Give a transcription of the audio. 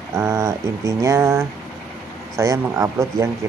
Intinya saya mengupload yang